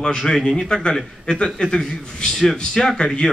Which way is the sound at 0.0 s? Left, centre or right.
Centre.